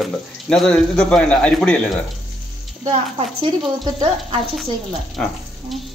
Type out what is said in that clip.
ഇതിനകത്ത് ഇതിപ്പോൾ എന്നാ അരിപ്പൊടിയല്ലേ ഇത്? ഇത് പച്ചരി കുതിർത്തിട്ട് അരച്ച് വെച്ചേക്കുന്നത്. ആ.